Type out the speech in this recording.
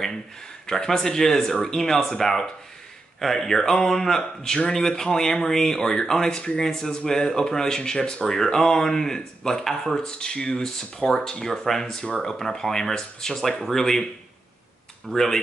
In direct messages or emails about your own journey with polyamory or your own experiences with open relationships or your own like efforts to support your friends who are open or polyamorous. It's just like really, really